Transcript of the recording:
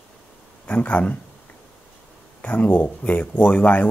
ทั้งขัน ทั้งโหวกเวกโวยวาย